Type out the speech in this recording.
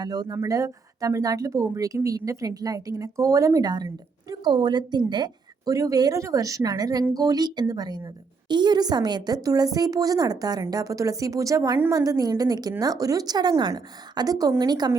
നമ്മൾ തമിഴ്നാട്ടിൽ പോകുമ്പോഴേക്കും വീടിന്റെ ഫ്രണ്ടിലായിട്ട് ഇങ്ങനെ കോലമിടാറുണ്ട്. ഒരു കോലത്തിന്റെ വേറൊരു വെർഷനാണ് രംഗോലി എന്ന് പറയുന്നത്. ഈ ഒരു സമയത്ത് തുളസി പൂജ നടത്താറുണ്ട്. അപ്പോൾ തുളസി പൂജ 1 മന്ത് നീണ്ടു നിൽക്കുന്ന ഒരു ചടങ്ങാണ്. അത് കൊങ്ങിണി.